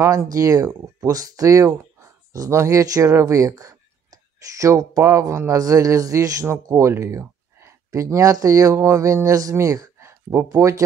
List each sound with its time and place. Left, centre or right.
0.0 s speech: right